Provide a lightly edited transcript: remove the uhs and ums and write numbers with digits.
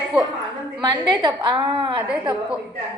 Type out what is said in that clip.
మందే తప్పు. అదే తప్పు.